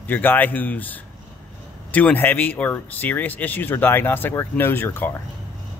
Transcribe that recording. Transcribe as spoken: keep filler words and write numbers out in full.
Your guy who's doing heavy or serious issues or diagnostic work knows your car.